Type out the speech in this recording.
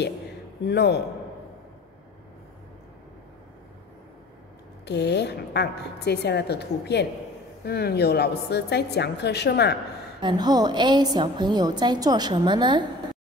No。OK，很棒。接下来的图片，有老师在讲课是吗？然后 A 小朋友在做什么呢？